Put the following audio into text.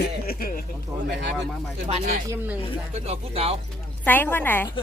ของตัวไหนว่ามาใหม่ วันนี้ทีมหนึ่งจ้ะ เป็นออกผู้สาว ใส่คนไหน